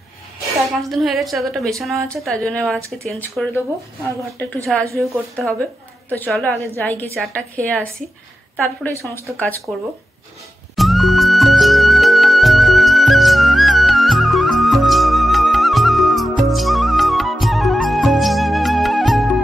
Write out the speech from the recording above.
4-5 দিন হয়ে গেছে চাদরটা বেছানো আছে, তাই জন্য আজকে চেঞ্জ করে দেবো। আর ঘরটা একটু ঝাড়াঝুড়ি করতে হবে। তো চলো আগে যাই, গিয়ে চাটা খেয়ে আসি, তারপরে এই সমস্ত কাজ করব।